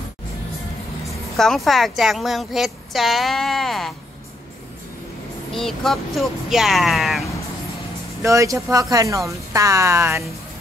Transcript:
ของฝากจากเมืองเพชรจ้า มีครบทุกอย่าง โดยเฉพาะขนมตาล